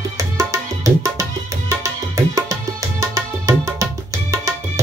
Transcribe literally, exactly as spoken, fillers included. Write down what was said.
(no speech)